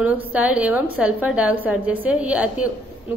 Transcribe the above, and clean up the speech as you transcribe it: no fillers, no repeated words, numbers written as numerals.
Monoxide एवं sulphur dioxide जैसे ये अति।